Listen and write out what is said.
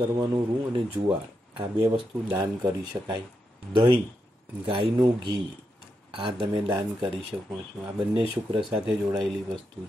કરવાનું રૂ અને જુવાર, આ બે વસ્તુ દાન કરી શકાય. દહીં, ગાયનું ઘી, આ તમે દાન કરી શકો છો. આ બંને શુક્ર સાથે જોડાયેલી વસ્તુ.